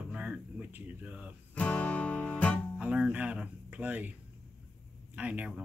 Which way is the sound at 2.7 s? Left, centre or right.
Centre.